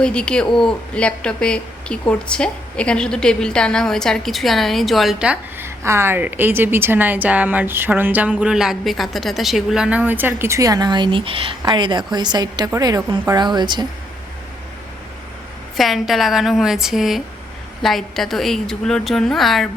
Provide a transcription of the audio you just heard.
ওইদিকে ও ল্যাপটপে কি করছে। এখানে শুধু টেবিলটা আনা হয়েছে, আর কিছুই আনা হয়নি। জলটা আর এই যে বিছানায় যা আমার সরঞ্জামগুলো লাগবে, কাঁথা টাতা, সেগুলো আনা হয়েছে, আর কিছুই আনা হয়নি। আর এই দেখো এই সাইডটা করে এরকম করা হয়েছে, ফ্যানটা লাগানো হয়েছে, লাইটটা, তো এইগুলোর জন্য। আর।